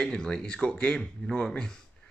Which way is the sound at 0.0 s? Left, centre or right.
Centre.